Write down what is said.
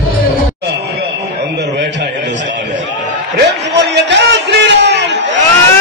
अंदर बैठा हिंदुस्तान है। प्रेम से बोलिए जय श्री राम।